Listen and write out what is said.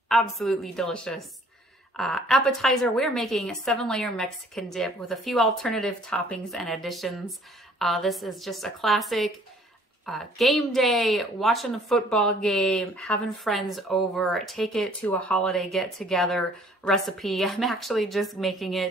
Absolutely delicious. Appetizer, we're making a 7-layer Mexican dip with a few alternative toppings and additions. This is just a classic game day, watching a football game, having friends over, take it to a holiday get-together recipe. I'm actually just making it.